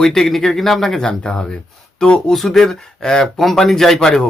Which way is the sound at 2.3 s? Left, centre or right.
Centre.